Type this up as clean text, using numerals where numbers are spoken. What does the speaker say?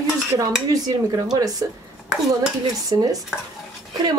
100 gram 120 gram arası kullanabilirsiniz. Krema.